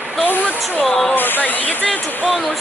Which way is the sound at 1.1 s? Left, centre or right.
Left.